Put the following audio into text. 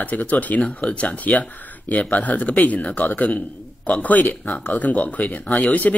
这个做题呢或者讲题啊，也把它的这个背景呢搞得更广阔一点啊，搞得更广阔一点啊。有一些。